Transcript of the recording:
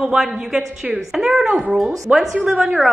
One, you get to choose. And there are no rules. Once you live on your